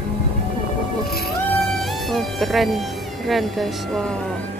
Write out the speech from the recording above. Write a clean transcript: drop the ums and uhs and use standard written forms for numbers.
Oh, keren, keren guys. Wow.